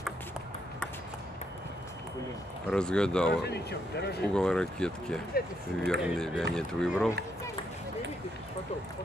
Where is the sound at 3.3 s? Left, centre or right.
Left.